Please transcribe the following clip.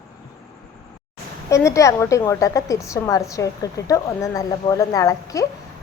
എന്നിട്ട് അങ്ങോട്ടും ഇങ്ങോട്ടൊക്കെ തിരിച്ചും മറിച്ചും ഒക്കെ ഇട്ടിട്ട് ഒന്ന് നല്ലപോലെ ഒന്ന് ഇളക്കി.